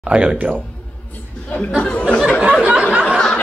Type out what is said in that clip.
I gotta go.